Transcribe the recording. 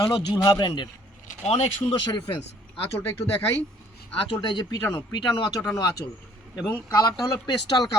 হলো জুলহা ব্র্যান্ডের, অনেক সুন্দর শাড়ি ফ্রেন্ডস। আঁচলটা একটু দেখাই। আঁচলটা এই যে পিটানো পিটানো আঁচটানো আঁচল, এবং কালারটা হলো পেস্টাল।